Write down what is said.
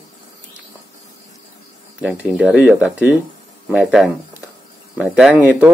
Yang dihindari ya tadi mekeng. Mekeng itu